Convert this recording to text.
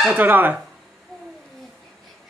那做到了。